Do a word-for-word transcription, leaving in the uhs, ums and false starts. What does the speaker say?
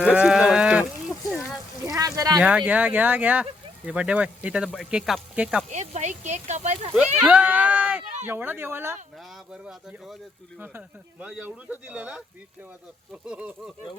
घ्या जरा. घ्या घ्या घ्या घ्या. हे बर्थडे बॉय, हे त्याचा केक काप, केक काप. एक भाई, केक कापायचा. ओय! एवढा देवाला. ना बरोबर, आता ठेवा दे चुलीवर. मग एवढूच दिलं ना. पीस ठेवायचा असतो.